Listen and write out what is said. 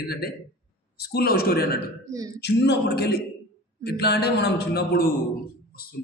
ఏంటంటే school love story అన్నట్టు. చిన్నప్పటికెళ్ళి ఎట్లా అంటే మనం చిన్నప్పుడు వస్తుంటాం.